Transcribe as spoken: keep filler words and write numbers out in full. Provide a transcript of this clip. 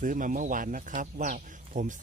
ซื้อมาเมื่อวานนะครับว่าผม